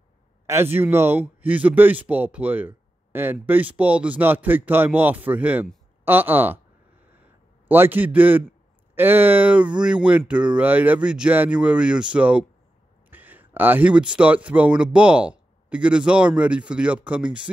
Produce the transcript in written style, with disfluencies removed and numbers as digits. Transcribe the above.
As you know, he's a baseball player, and baseball does not take time off for him. Uh-uh. Like he did every winter, right? Every January or so, he would start throwing a ball to get his arm ready for the upcoming season.